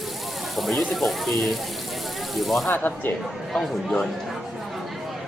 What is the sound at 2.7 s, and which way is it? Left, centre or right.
Speech, left.